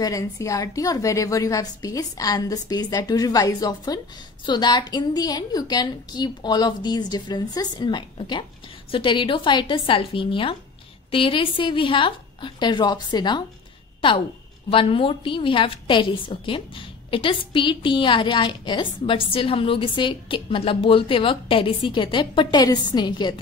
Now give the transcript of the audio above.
Your NCERT or wherever you have space and the space that you revise often, so that in the end you can keep all of these differences in mind. Okay, so Pteridophyta Salvinia, tere se we have Pteropsida, Tau, one more T we have Pteris. Okay, it is PTRIS, but still हम लोग इसे मतलब बोलते वक्त Pteris ही कहते हैं, पर Pteris नहीं कहते।